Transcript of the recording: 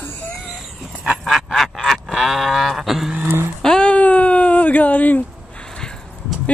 Oh, got him.